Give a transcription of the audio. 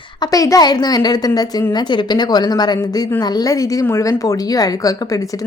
അപ്പോൾ ഇതായിരുന്നു എന്റെ അടുത്തുണ്ട ചിന്ന ചെരുപ്പിന്റെ കോലെന്ന് പറയുന്നത്. ഇത് നല്ല രീതിയിൽ മുഴുവൻ പൊടിയും അഴുക്കൊക്കെ പിടിച്ചിട്ട്.